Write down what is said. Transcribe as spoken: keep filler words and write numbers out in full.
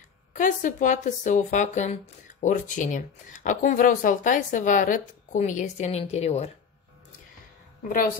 ca să poată să o facă oricine. Acum vreau să-l tai să vă arăt cum este în interior. Vreau să